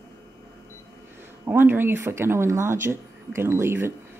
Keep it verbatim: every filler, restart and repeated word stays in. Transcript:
I'm wondering if we're going to enlarge it. I'm going to leave it.